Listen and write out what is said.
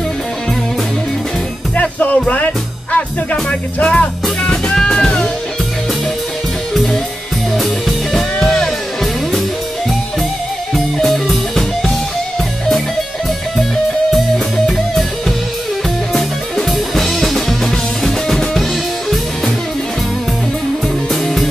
That's all right. I still got my guitar. Look out now! Yeah.